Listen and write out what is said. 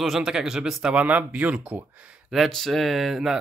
Złożona tak, jak żeby stała na biurku. Lecz